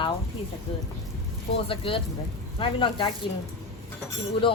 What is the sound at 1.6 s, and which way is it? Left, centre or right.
A woman's voice, centre.